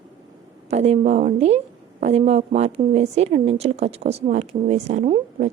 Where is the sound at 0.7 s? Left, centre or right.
Right.